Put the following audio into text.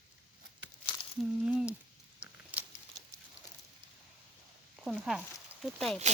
ผลค่ะ คือไต่